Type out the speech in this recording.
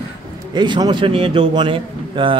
এই সমস্যা নিয়ে যৌবনে।